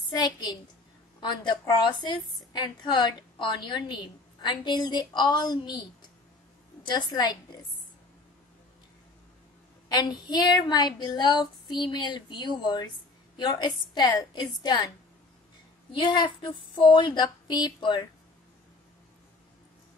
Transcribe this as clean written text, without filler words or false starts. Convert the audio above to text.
Second, on the crosses, and third on your name, until they all meet, just like this. And here, my beloved female viewers, your spell is done. You have to fold the paper.